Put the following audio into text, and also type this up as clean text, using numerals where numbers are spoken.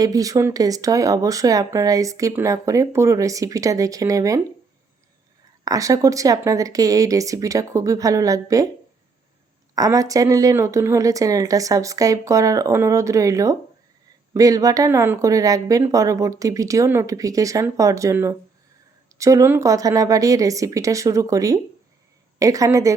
ভীষণ টেস্ট হয়। অবশ্যই আপনারা স্কিপ না করে পুরো রেসিপিটা দেখে নেবেন। আশা করছি আপনাদেরকে এই রেসিপিটা খুবই ভালো লাগবে। আমার চ্যানেলে নতুন হলে চ্যানেলটা সাবস্ক্রাইব করার অনুরোধ রইল। Bell button on করে রাখবেন পরবর্তী ভিডিও নোটিফিকেশান পাওয়ার জন্য। চলুন কথা না বাড়িয়ে রেসিপিটা শুরু করি। এখানে।